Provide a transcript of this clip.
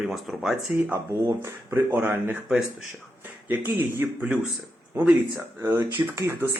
Мастурбації або при оральних пестощах. Які її плюси? Ну, дивіться, чітких досліджень.